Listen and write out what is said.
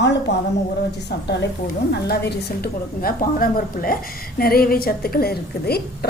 4 பாதாமும் ஊற வச்சு சாப்பிட்டாலே போதும், நல்லாவே ரிசல்ட் கொடுக்குங்க. பாதாம் பருப்பில் நிறையவே சத்துக்கள் இருக்குது.